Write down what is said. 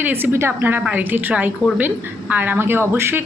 রেসিপিটা আপনারা বাড়িতে ট্রাই করবেন আর আমাকে অবশ্যই।